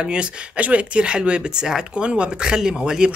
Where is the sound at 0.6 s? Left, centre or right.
Right.